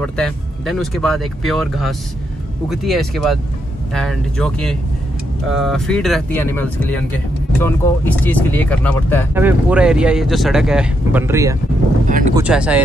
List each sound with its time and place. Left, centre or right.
0.0 s speech: centre
9.3 s speech: centre
12.1 s speech: right
12.4 s speech: centre